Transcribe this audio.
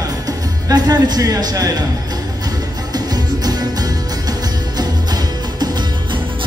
Vətən üçün yaşayıram.